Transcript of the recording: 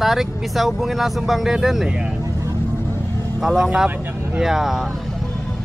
Tertarik bisa hubungin langsung Bang Deden nih. Iya. Kalau nggak, ya.